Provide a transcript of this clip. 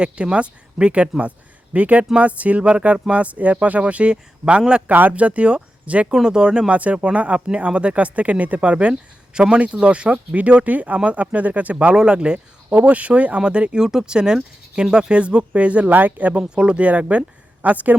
একটি মাছ ব্রিকেট মাছ। ব্রিকেট মাছ, silver carp মাছ, এর পাশাপাশি বাংলা কার্প জাতীয় যে কোনো ধরনের মাছের পোনা আপনি আমাদের কাছ থেকে নিতে পারবেন। সম্মানিত দর্শক, ভিডিওটি আপনাদের কাছে ভালো লাগলে অবশ্যই আমাদের ইউটিউব চ্যানেল কিংবা ফেসবুক পেজে লাইক এবং ফলো দিয়ে রাখবেন। আজকের।